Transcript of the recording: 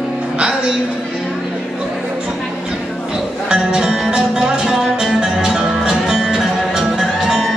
I leave the blues. 1, 2, 3, 4.